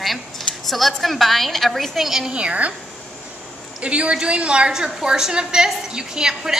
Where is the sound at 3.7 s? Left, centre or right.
Right.